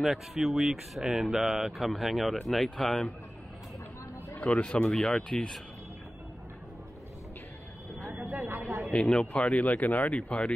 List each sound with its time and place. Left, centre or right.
0.0 s speech: centre
4.4 s speech: left
8.4 s speech: right
8.9 s speech: centre
9.3 s speech: centre